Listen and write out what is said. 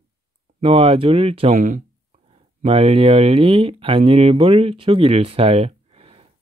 놓아줄 종, 말리얼이 안일불 죽일살.